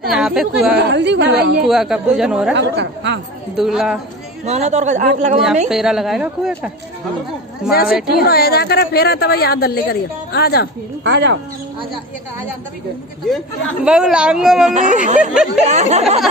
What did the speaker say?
यहाँ पे कुआ का पूजन हो रहा है। हाँ। दूल्हा फेरा लगाएगा कुएं का। माँ बैठी है। फेरा तब याद दल्ले करिए। आ जाओ आ जाओ। बहू लाऊंगा मम्मी।